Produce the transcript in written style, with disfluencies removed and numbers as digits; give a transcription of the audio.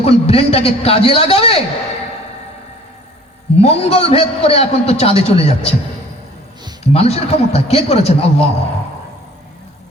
যখন ব্রেনটাকে কাজে লাগাবে, মঙ্গল ভেদ করে এখন তো চাঁদে চলে যাচ্ছে। মানুষের ক্ষমতা কে করেছেন? আল্লাহ।